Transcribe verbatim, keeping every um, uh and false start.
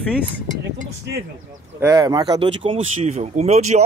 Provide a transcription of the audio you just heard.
Fiz. Ele é combustível. É, marcador de combustível. O meu de